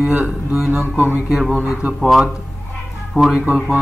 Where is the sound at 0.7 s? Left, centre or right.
Right.